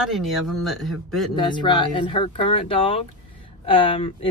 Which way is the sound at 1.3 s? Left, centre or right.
Centre.